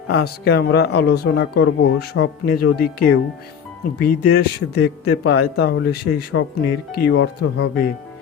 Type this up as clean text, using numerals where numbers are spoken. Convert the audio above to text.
আজকে আমরা আলোচনা করব স্বপ্নে যদি কেউ বিদেশ দেখতে পায় তাহলে সেই স্বপ্নের কী অর্থ হবে।